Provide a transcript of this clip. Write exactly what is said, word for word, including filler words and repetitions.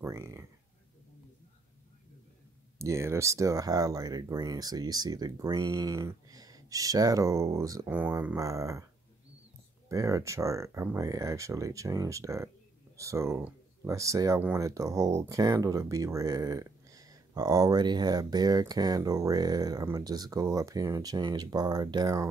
Green. Yeah, they're still highlighted green. So you see the green shadows on my bear chart. I might actually change that. So let's say I wanted the whole candle to be red. I already have bear candle red. I'm gonna just go up here and change bar down.